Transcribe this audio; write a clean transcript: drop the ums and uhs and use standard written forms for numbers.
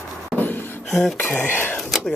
Okay.